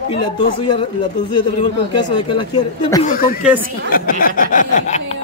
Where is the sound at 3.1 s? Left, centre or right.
Left.